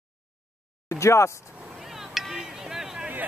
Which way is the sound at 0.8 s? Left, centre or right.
Left.